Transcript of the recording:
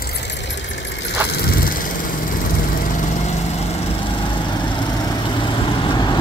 (no speech)